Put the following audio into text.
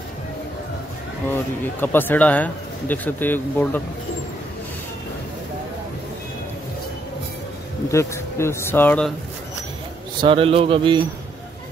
और ये कपासेड़ा है, देख सकते हैं एक बॉर्डर देख सकते हैं। सारे लोग अभी।